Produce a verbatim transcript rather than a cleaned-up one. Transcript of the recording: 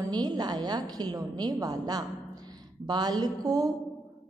लाया खिलौने वाला। बालको।